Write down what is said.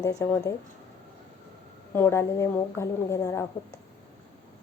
त्याच्यामध्ये मोड आलेले मूग घालून घेणार आहोत.